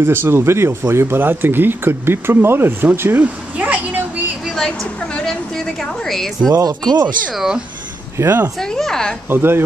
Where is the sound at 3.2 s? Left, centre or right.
Right.